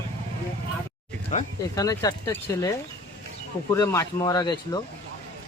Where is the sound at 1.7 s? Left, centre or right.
Centre.